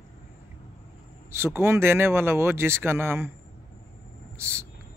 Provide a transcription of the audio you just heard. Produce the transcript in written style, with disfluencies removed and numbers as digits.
सुकून देने वाला वो जिसका नाम।